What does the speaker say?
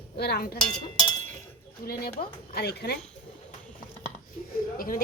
এবার আমটা দেখুন তুলে নেব। আর এখানে এখানে।